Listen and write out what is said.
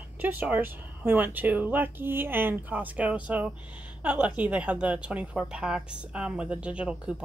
Two stores. We went to Lucky and Costco. So at Lucky they had the 24 packs with a digital coupon.